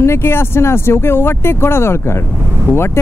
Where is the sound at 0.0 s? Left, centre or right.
Left.